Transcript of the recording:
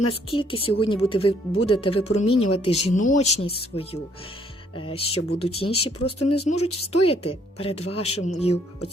Наскільки сьогодні ви будете випромінювати жіночність свою, що будуть інші просто не зможуть встояти перед вашою.